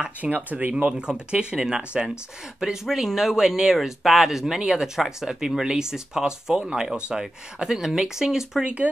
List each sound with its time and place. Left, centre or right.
0.2 s speech: right
0.8 s speech: centre
2.6 s speech: centre